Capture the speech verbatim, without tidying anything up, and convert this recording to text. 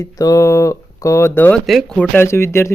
ત, ક, દ તે ખોટા છે વિદ્યાર્થી.